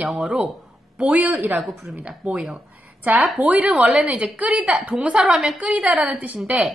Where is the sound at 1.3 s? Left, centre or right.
Right.